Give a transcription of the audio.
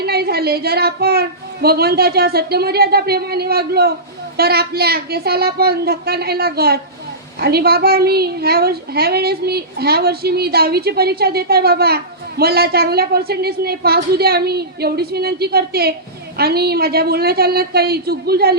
नाही झाले. जर आपण भगवंताच्या सत्यमर्यादा प्रेमाने वागलो तर आपल्या केसाला पण धक्का नाही लागत. आणि बाबा, मी ह्या वर्षी मी 10वीची परीक्षा देत आहे. बाबा, मला चांगल्या पर्सेंटेजने पास होऊ द्या, मी एवढीच विनंती करते. आणि माझ्या बोलण्या चालण्यात काही चुकभूल झाली.